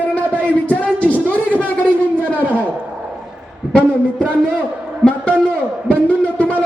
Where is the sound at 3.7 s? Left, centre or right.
Centre.